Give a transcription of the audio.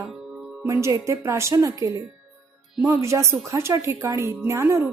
म्हणजे ते प्राशन केले. मग ज्या सुखाच्या ठिकाणी ज्ञानरूप.